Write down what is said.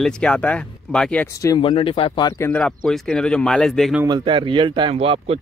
क्या आता है। बाकी एक्सट्रीम 125 R के अंदर आपको इसके अंदर जो माइलेज देखने को मिलता है रियल टाइम, वो आपको।